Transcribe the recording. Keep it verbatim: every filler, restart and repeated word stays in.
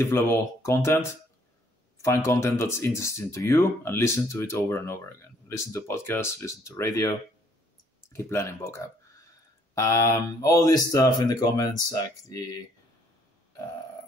Level content. Find content that's interesting to you and listen to it over and over again. Listen to podcasts, listen to radio, keep learning vocab. Um, all this stuff in the comments, like the uh,